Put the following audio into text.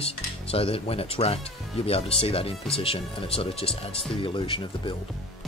so that when it's racked, you'll be able to see that in position, and it sort of just adds to the illusion of the build.